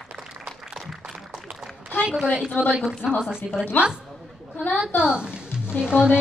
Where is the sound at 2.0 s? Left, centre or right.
Centre.